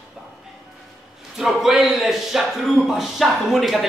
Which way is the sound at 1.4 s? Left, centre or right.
Centre.